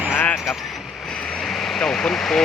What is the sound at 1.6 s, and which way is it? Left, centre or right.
Vehicle, centre.